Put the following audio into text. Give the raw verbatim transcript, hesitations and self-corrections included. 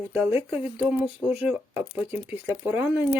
Далеко від дому служив, а потім після поранення.